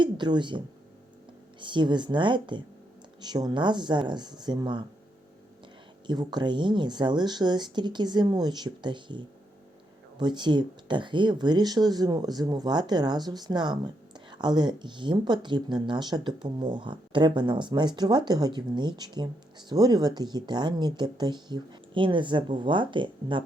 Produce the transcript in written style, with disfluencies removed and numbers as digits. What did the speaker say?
Друзі! Всі ви знаєте, що у нас зараз зима. І в Україні залишились тільки зимуючі птахи, бо ці птахи вирішили зимувати разом з нами. Але їм потрібна наша допомога. Треба нам змайструвати годівнички, створювати їдальні для птахів і не забувати на